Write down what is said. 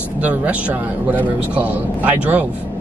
The restaurant or whatever it was called. I drove.